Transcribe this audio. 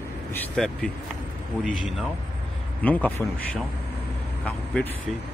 Step original, nunca foi no chão, carro perfeito.